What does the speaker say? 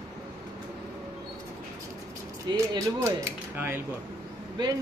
ये एल्बो है। हाँ, एल्बो। बेंड।